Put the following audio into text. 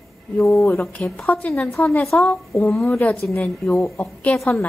요 이렇게 퍼지는 선에서 오므려지는 요 어깨선.